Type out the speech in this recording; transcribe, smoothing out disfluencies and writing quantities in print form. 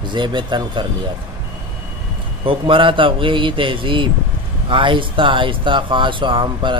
ज़ेब तन कर लिया था। हुक्मरां तबक़े की तहज़ीब आहिस्ता आहिस्ता ख़ास व आम पर।